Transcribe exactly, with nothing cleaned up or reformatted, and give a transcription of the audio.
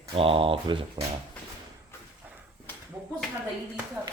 아, 그러셨구나. 먹고 살다 일이 있어.